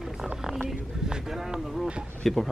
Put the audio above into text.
People